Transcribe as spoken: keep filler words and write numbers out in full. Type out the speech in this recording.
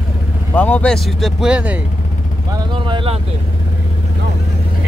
Vamos a ver si usted puede. Para Norma adelante. No.